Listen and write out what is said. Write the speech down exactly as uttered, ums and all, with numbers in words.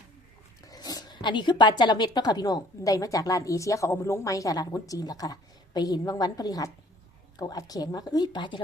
อันนี้คือปลาจาระเม็ดเนาะค่ะพี่น้องได้มาจากร้านเอเชียเขาเอามาลงไม้ค่ะร้านคนจีนล่ะค่ะ ไปเห็นวังวันพฤหัส เขาอัดแข็งมาก็เอ้ยปลาจาระ